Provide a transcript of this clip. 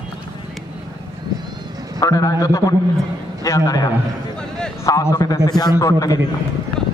ᱱᱚᱰᱮ ᱡᱚᱛᱚ ᱵᱚᱱ ᱧᱮᱞ ᱫᱟᱲᱮᱭᱟᱜᱼᱟ᱾ ᱥᱟᱶ ᱥᱚᱸᱜᱮ ᱛᱮ ᱥᱮᱠᱮᱱᱰ ᱥᱚᱴ ᱞᱟᱹᱜᱤᱫ।